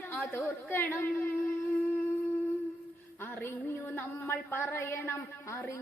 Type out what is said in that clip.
അതോർക്കണം. അറിഞ്ഞു നമ്മൾ പറയണം.